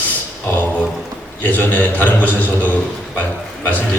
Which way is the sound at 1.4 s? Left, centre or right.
Left.